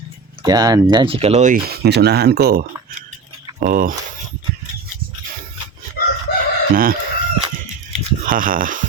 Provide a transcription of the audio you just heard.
Yan, yan si Kaloy. Yung sunahan ko. Oh. Na. Haha.